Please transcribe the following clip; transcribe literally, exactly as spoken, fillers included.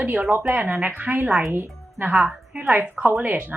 เดียวรอบแรกนะแน็กให้ light นะคะ ให้ light coverage นะ